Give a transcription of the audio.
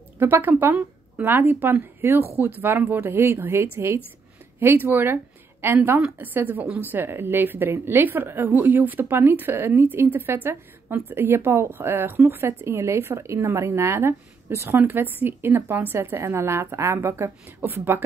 We pakken een pan. Laat die pan heel goed warm worden. Heet, heet, heet. Heet worden. En dan zetten we onze lever erin. Lever, je hoeft de pan niet in te vetten. Want je hebt al genoeg vet in je lever in de marinade. Dus gewoon een kwestie in de pan zetten en dan laten aanbakken. Of bakken.